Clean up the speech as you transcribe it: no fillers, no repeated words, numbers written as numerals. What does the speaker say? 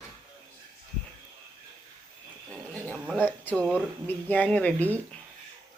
അങ്ങനെ നമ്മളെ ചോറ് ബിരിയാണി റെഡി.